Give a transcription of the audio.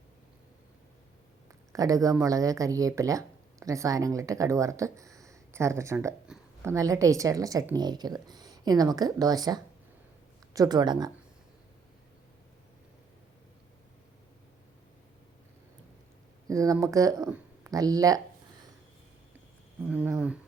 കടുക്, മുളക്, കരിവേപ്പില തുടങ്ങിയ സാധനങ്ങളിട്ട് കടുക് വറുത്ത് ചേർത്തിട്ടുണ്ട്. അപ്പോൾ നല്ല ടേസ്റ്റായിട്ടുള്ള ചട്നി ആയിരിക്കും ഇത്. ഇനി നമുക്ക് ദോശ ചുട്ടു തുടങ്ങാം. ഇത് നമുക്ക് നല്ല.